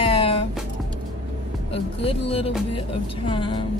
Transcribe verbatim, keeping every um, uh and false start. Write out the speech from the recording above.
Have a good little bit of time.